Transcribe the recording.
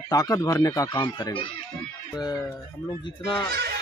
ताकत भरने का काम करेंगे। हम लोग जितना।